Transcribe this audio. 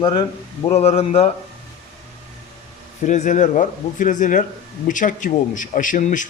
Bunların buralarında frezeler var. Bu frezeler bıçak gibi olmuş, aşınmış.